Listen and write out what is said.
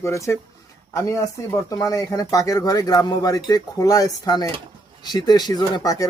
করেছে। আমি আছি বর্তমানে এখানে পাকের ঘরে, গ্রাম্য বাড়িতে, খোলা স্থানে, শীতের সিজনে পাকের।